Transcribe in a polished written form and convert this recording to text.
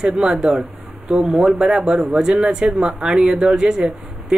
છેદમાં દળ. તો મોલ બરાબર વજનના છેદમાં આણ્વીય દળ જે છે તે.